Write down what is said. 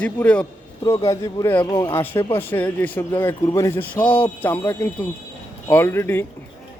গাজীপুরে, অত্র গাজীপুরে এবং আশেপাশে যেসব জায়গায় কুরবানি হয়েছে সব চামড়া কিন্তু অলরেডি।